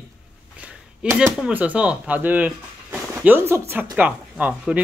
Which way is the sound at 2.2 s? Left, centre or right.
Right.